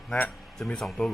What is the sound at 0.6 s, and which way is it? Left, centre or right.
Speech, centre.